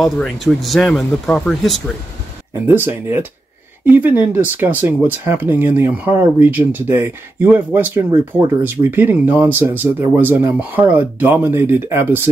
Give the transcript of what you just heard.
Bothering to examine the proper history. And this ain't it. Even in discussing what's happening in the Amhara region today, you have Western reporters repeating nonsense that there was an Amhara-dominated Abyssinian.